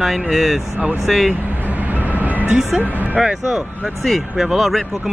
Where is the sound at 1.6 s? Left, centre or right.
Right.